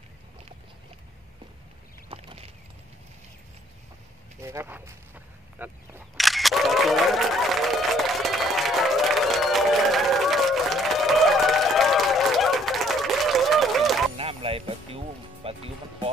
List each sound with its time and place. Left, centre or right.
2.0 s a sound: right
4.4 s speech: centre
5.6 s single-lens reflex camera: centre
14.1 s music: right